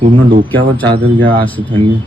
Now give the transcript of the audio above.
पूर्ण डोक्यावर चादर घ्या, असं थंडी.